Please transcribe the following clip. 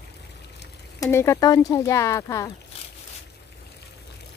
อันนี้ก็ต้นชายาค่ะ